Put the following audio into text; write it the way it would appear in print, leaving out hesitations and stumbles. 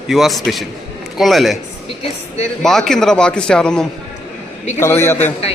You are special. കൊള്ളാല്ലേ? ബാക്കി എന്താ, ബാക്കി സ്റ്റാറൊന്നും കളർ ചെയ്യാത്ത?